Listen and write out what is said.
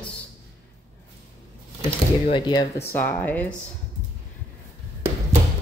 Just to give you an idea of the size.